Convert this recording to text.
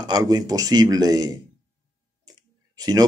algo imposible. Si no